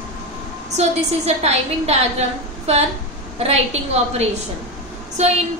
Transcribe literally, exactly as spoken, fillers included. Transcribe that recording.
So this is a timing diagram for writing operation. So in